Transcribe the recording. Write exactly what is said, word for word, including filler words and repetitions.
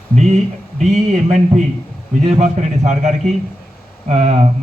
D డిఎంఎన్పి Vijayabhaskar Reddy sir గారికి. ఆ,